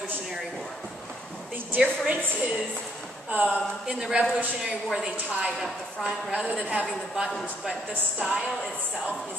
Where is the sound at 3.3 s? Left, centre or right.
Right.